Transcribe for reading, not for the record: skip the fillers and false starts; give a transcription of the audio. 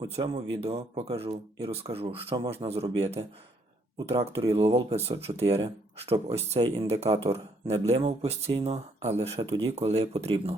У цьому відео покажу і розкажу, що можна зробити у тракторі Lovol 504, щоб ось цей індикатор не блимав постійно, а лише тоді, коли потрібно.